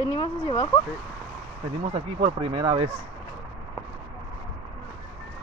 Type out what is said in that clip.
¿Venimos hacia abajo? Sí. Venimos aquí por primera vez.